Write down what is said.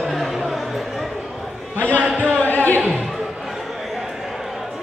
How y'all doing, Attica?